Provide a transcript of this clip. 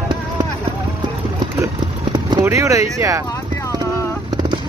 鼓溜了一下。滑掉了。